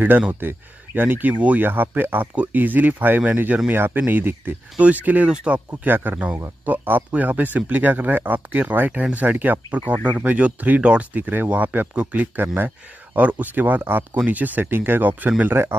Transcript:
Hidden होते, यानी कि वो यहाँ पे आपको easily file manager में यहाँ पे नहीं दिखते। तो इसके लिए दोस्तों आपको क्या करना होगा, तो आपको यहाँ पे सिंपली क्या करना है, आपके right hand side के अपर कॉर्नर में जो 3 डॉट्स दिख रहे हैं वहाँ पे आपको क्लिक करना है और उसके बाद आपको नीचे सेटिंग का एक ऑप्शन मिल रहा है।